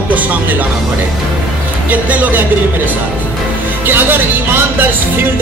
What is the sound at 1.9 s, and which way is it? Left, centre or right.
Music, right.